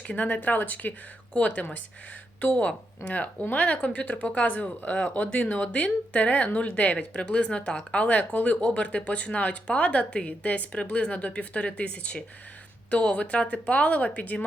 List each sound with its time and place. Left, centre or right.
0.1 s speech: left
8.0 s speech: left